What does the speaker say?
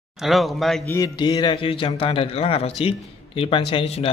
Halo, kembali lagi di review jam tangan dari Elang Arloji. Di depan saya ini sudah